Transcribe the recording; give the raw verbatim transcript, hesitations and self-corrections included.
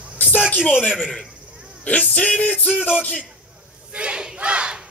草木も眠る牛光時。